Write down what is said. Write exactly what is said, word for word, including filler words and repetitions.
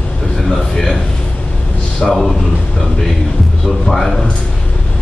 Presidente da F I E, saúdo também o professor Paiva.